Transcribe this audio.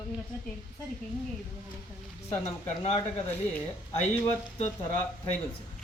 ಇವ್ರ ಹತ್ರ ಕೇಳಿ ಸರ್, ಹೆಂಗೆ ಇದು ಹಳೆ ಕಾಲದ್ದು? ಸರ್, ನಮ್ಮ ಕರ್ನಾಟಕದಲ್ಲಿ 50 ಥರ ಟ್ರೈಬಲ್ಸ್.